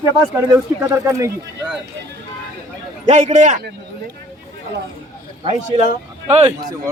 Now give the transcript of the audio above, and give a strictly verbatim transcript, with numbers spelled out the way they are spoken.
के pass खड़े उसकी कदर करने की. या इकडे या. ऐंशीला.